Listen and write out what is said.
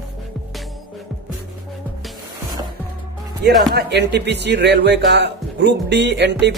ये रहा NTPC railway का ग्रुप डी।